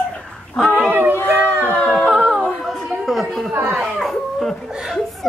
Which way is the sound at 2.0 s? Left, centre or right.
Centre.